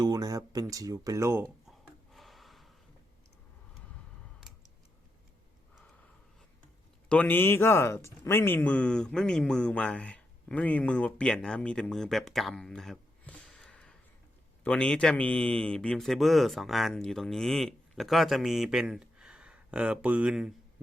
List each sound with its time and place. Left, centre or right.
0.0 s speech: centre
2.1 s a sound: centre
7.1 s speech: centre